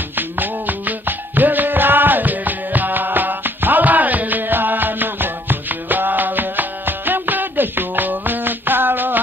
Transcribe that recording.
Shi mough ve. Ere a, ere a, awa ere a, nôngo kposo va ve. Ember de shor ve kar.